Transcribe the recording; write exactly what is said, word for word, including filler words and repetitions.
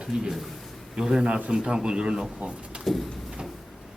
이제 요래 놨으면 다음 건 요래 놓고.